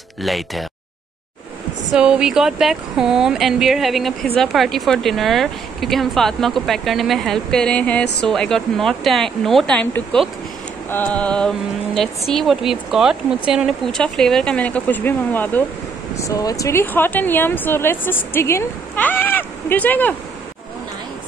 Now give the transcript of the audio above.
Later. So we got back home and we are having a pizza party for dinner क्योंकि हम फातिमा को pack करने में help कर रहे हैं। So I got no time to cook. Let's see what we've got. मुझसे इन्होंने पूछा फ्लेवर का, मैंने कहा कुछ भी मंगवा दो। So it's really hot and yum. So let's just dig in. गिर जाएगा। Oh, nice.